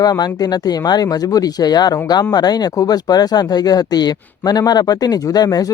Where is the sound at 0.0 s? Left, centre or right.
Left.